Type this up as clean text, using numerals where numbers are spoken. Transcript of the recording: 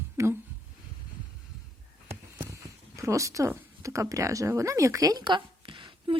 Ну, просто така пряжа. Вона м'якенька, тому